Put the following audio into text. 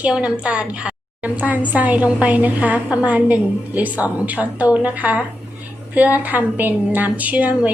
คี่ยวน้ำตาลค่ะ น้ำตาลทรายลงไปนะคะ ประมาณ 1 หรือ 2 ช้อนโต๊ะนะคะ เพื่อทำเป็นน้ำเชื่อมไว้